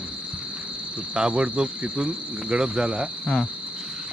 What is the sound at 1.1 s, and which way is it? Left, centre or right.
Speech, right.